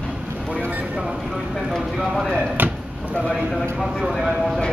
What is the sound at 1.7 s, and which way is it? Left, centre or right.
Speech, centre.